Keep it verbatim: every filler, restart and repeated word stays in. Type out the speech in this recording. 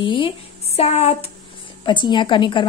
સાત. પછી અહીંયા કને કરવા.